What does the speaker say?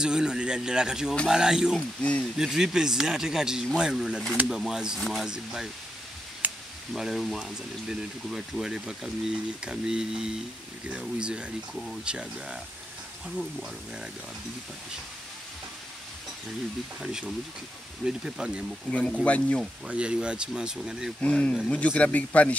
Oyononera ddala kati omalayo ne tripes, ate kati mwayonona dde enyumba mwazibbayo. Tumalayo Mwanza ne Bene, tukuba tuwale pa Kamiri, Kamiri jukira Wizo yaliko Chaga, waliwo omuwala oba yalaga wa Big Punisher, yali Big Punisher, omujukira Red Pepper ng'emukuba. Ng'emukuba nnyo. Yali wa Kimanso nga naye. Mujjukira Big Punish.